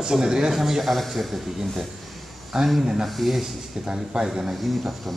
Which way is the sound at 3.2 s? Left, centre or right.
Centre.